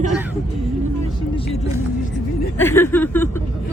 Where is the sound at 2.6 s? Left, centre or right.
Centre.